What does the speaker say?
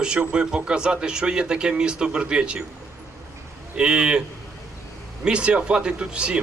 Щоб показати, що є таке місто Бердичів. І місця хватить тут всім.